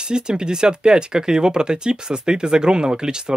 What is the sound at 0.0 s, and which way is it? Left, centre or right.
Speech, right.